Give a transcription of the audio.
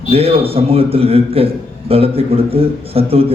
தேவ சமூகத்தில் நிற்க பலத்தை கொடுத்து சத்துவத்தை.